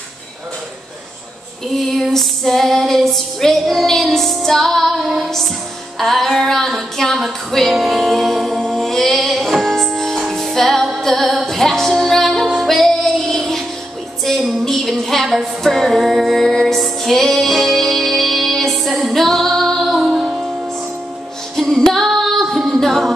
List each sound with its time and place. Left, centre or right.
1.7 s female singing: centre
7.2 s music: centre
21.5 s female singing: centre